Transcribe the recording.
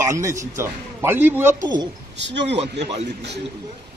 맞네 진짜. 말리부야 또. 신형이 왔네. 말리부 신형이.